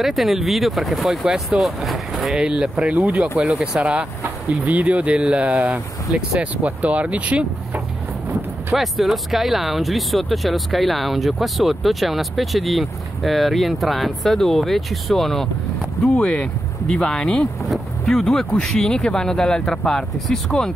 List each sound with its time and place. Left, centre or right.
0.0 s speech: centre
2.3 s speech: centre
8.7 s speech: centre
16.2 s speech: centre